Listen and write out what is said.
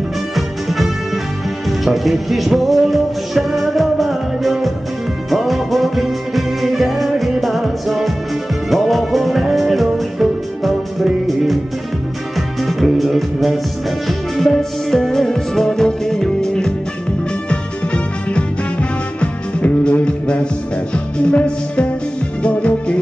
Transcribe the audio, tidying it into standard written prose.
Csak egy kis boldogságra vágyok, valahol mindig elhibázom, valahol elrontottam rég. Örök vesztes, vesztes vagyok én. Örök vesztes, vesztes vagyok én.